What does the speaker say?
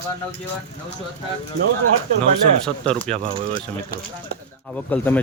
917 રૂપિયા ભાવ આવ્યો છે મિત્રો. આ વકલ તમે.